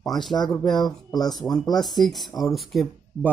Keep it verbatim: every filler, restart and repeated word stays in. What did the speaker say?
पाँच लाख रुपया plus one plus six और उसके बाद।